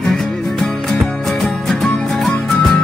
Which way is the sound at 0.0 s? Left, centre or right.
Centre.